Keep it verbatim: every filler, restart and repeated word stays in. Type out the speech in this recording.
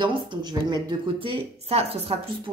Donc je vais le mettre de côté. Ça, ce sera plus pour